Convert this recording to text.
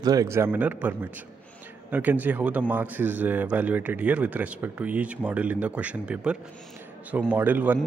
The examiner permits. Now you can see how the marks is evaluated here with respect to each module in the question paper. So module 1.